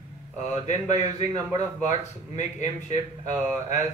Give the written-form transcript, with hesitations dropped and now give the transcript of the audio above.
Then by using number of bars, make M shape as